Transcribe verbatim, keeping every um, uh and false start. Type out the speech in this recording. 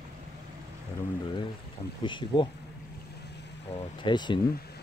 여러분들 좀 보시고 어, 대신.